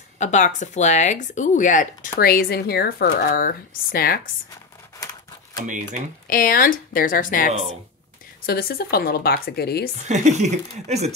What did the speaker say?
A box of flags. Ooh, we got trays in here for our snacks. Amazing. And there's our snacks. Whoa. So this is a fun little box of goodies. There's a